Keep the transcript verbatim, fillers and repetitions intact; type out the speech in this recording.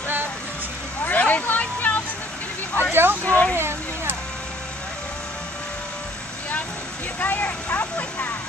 Ready? Hold on, Calvin. This is gonna be hard. I don't call him. Yeah. You got your cowboy hat.